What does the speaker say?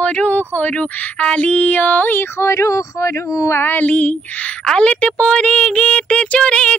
সৰু সৰু আলি ঐ সৰু সৰু আলি, আলিত পৰি গীত জোৰে।